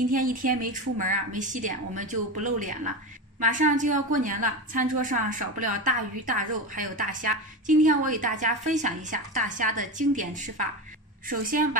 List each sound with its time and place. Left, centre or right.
0.1 s a woman's voice: right